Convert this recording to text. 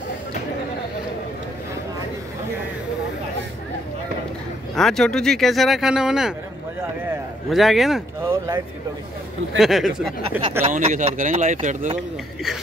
हाँ छोटू जी, कैसा रहा खाना वाना? मजा आ गया यार। मजा आ गया ना? और लाइफ सेट हो गई। ब्राउनी के साथ करेंगे लाइफ सेट देखो अभी तो।